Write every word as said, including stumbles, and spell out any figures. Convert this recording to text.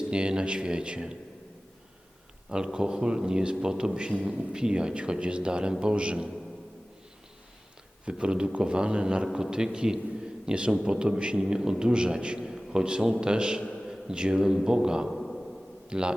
Istnieje na świecie. Alkohol nie jest po to, by się nim upijać, choć jest darem Bożym. Wyprodukowane narkotyki nie są po to, by się nimi odurzać, choć są też dziełem Boga dla